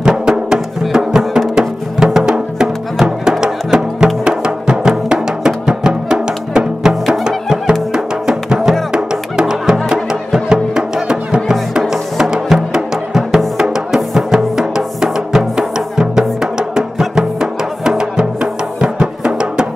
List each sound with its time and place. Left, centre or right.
0.0 s music: centre